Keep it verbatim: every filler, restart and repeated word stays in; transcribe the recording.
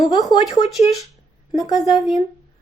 Виходь хочеш, наказав він.